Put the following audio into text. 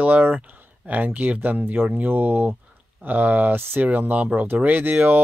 and give them your new serial number of the radio.